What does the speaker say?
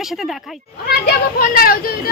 সাথে দেখাই। হ্যাঁ, দেবো ফোন, দাঁড়াও।